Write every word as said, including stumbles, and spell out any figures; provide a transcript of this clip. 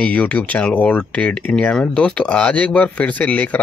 YouTube channel all trade India में। दोस्तों आज एक बार फिर से लेकर।